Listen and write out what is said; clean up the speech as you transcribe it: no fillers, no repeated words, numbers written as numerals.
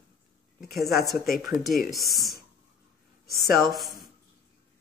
because that's what they produce. Self.